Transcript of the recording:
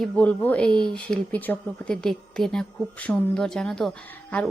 কি বলবো, এই শিল্পী চক্রবর্তী দেখতে না খুব সুন্দর, জানো তো। আর।